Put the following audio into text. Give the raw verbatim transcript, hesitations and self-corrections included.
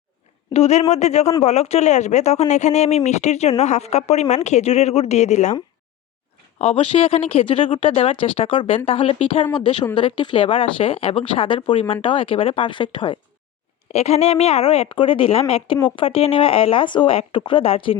দুধের মধ্যে যখন বলক চলে আসবে তখন এখানে আমি মিষ্টির জন্য হাফ কাপ পরিমাণ খেজুরের গুড় দিয়ে দিলাম। অবশ্যই এখানে খেজুরের গুড়টা দেওয়ার চেষ্টা করবেন, তাহলে পিঠার মধ্যে সুন্দর একটি ফ্লেভার আসে এবং স্বাদের পরিমাণটাও একেবারে পারফেক্ট হয়। এখানে আমি আরও অ্যাড করে দিলাম একটি মুখ ফাটিয়ে নেওয়া এলাচ ও এক টুকরো দারচিনি।